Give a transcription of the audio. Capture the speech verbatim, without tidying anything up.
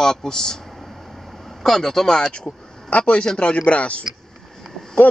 Copos, câmbio automático, apoio central de braço.